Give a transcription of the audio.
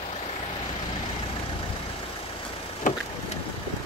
(no speech)